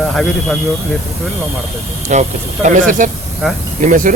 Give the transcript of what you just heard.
ಹಾವೇರಿ ಸ್ವಾಮಿಯವ್ರ ನೇತೃತ್ವದಲ್ಲಿ ನಾವು ಮಾಡ್ತಾ ಇದ್ದೇವೆ. ಓಕೆ ಸರ್, ತಮ್ಮ ಹೆಸರು ಸರ್? ಹಾಂ? ನಿಮ್ಮ ಹೆಸರು?